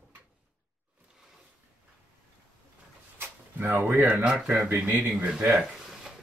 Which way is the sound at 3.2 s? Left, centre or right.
Right.